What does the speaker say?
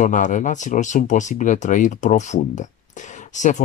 Zona relațiilor sunt posibile trăiri profunde. Se